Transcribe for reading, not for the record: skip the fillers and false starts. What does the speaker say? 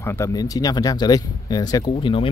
Khoảng tầm đến 95% trở lên. Xe cũ thì nó mới.